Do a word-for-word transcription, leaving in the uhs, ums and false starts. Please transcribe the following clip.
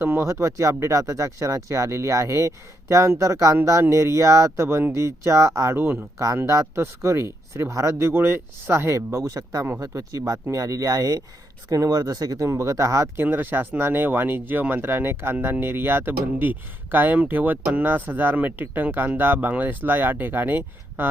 महत्त्वाची अपडेट आताच्या क्षणाची आलेली आहे. त्यानंतर कांदा निर्यात बंदीच्या आडून कांदा तस्करी, श्री भारत दिघोळे साहेब. बघू शकता, महत्त्वाची बातमी आलेली आहे स्क्रीनवर, जसं की तुम्ही बघत आहात. केंद्र शासनाने वाणिज्य मंत्रालयाने कांदा निर्यात बंदी कायम ठेवत पन्नास हजार मेट्रिक टन कांदा बांगलादेशला या ठिकाणी.